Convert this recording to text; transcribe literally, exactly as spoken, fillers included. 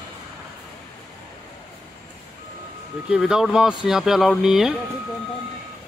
देखिए without mask यहाँ पे अलाउड नहीं है।